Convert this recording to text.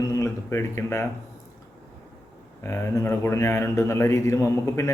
നിങ്ങളിത് പേടിക്കണ്ട, നിങ്ങളുടെ കൂടെ ഞാനുണ്ട് എന്നുള്ള രീതിയിൽ മമ്മൂക്ക പിന്നെ.